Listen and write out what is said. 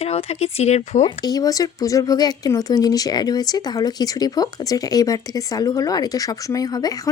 এছাড়াও থাকে চিড়ের ভোগ। এই বছর পুজোর ভোগে একটা নতুন জিনিস অ্যাড হয়েছে, তা হলো খিচুড়ি ভোগ, যেটা এইবার থেকে চালু হলো আর এটা সবসময় হবে। এখন।